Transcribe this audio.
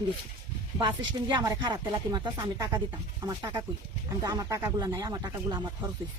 গেছি। Bus stand গিয়ে আমার খারাপ তেলাতি মারতাছে, আমি টাকা দিতাম, আমার টাকা কই? আমি কই, আমার টাকাগুলো নাই, আমার টাকাগুলো আমার খরচ হয়েছে।